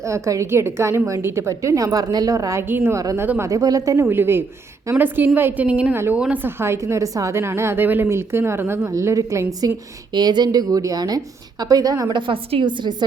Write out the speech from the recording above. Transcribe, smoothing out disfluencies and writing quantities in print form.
കഴുകിയെടുക്കാനും വേണ്ടിയിട്ട് പറ്റും. ഞാൻ പറഞ്ഞല്ലോ, റാഗി എന്ന് പറയുന്നതും അതേപോലെ തന്നെ ഉലുവയും നമ്മുടെ സ്കിൻ വൈറ്റനിങ്ങിന് നല്ലോണം സഹായിക്കുന്ന ഒരു സാധനമാണ്. അതേപോലെ മിൽക്ക് എന്ന് പറയുന്നത് നല്ലൊരു ക്ലെൻസിങ് ഏജൻറ്റ് കൂടിയാണ്. അപ്പോൾ ഇതാ നമ്മുടെ first use result.